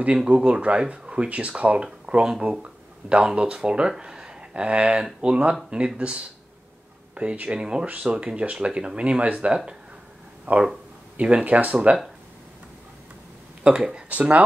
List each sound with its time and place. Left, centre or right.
0.2 s speech: right
13.7 s speech: right